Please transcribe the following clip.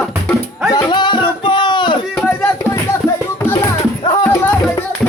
জ্বালার উপর।